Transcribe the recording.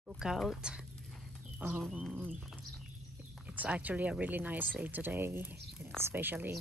Cookout. It's actually a really nice day today, especially.